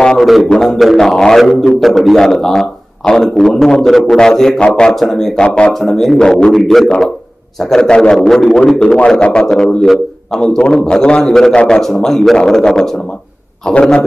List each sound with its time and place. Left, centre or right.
0.0 s music: centre
0.3 s a man's voice: centre
0.9 s a man's voice: centre
1.4 s a man's voice: centre
5.8 s a man's voice: centre
7.7 s a man's voice: centre
8.7 s a man's voice: centre